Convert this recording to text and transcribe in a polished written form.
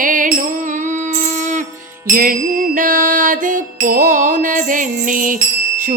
வேணும் எண்ணாது போனதெண்ணி.